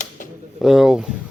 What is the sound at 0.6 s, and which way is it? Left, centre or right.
Speech, centre.